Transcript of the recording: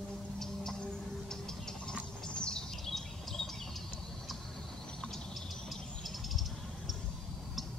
(no speech)